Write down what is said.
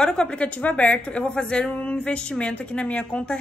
Agora com o aplicativo aberto, eu vou fazer um investimento aqui na minha conta